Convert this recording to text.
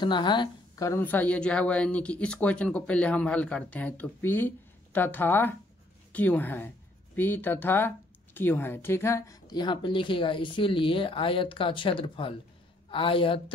कितना है क्रमशः ये जो है वह यानी कि इस क्वेश्चन को पहले हम हल करते हैं। तो P तथा Q है, P तथा Q है, ठीक है। तो यहाँ पे लिखिएगा इसीलिए आयत का क्षेत्रफल, आयत।